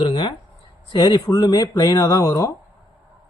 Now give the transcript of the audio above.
வந்துருங்க. சேரீ ஃபுல்லுமே ப்ளைனாக தான் வரும்.